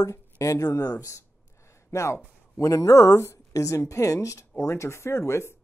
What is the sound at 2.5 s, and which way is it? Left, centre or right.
A woman's voice, left.